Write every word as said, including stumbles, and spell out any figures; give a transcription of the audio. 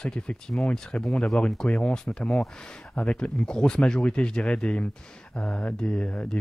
Qu'effectivement, il serait bon d'avoir une cohérence, notamment avec une grosse majorité, je dirais, des, euh, des, des